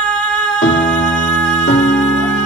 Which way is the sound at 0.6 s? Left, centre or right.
Left.